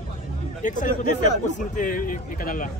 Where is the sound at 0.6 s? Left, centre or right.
Left.